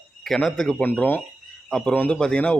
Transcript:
கிணத்துக்கு பண்ணுறோம். அப்புறம் வந்து பார்த்திங்கன்னா.